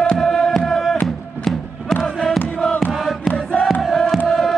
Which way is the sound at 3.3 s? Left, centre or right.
Left.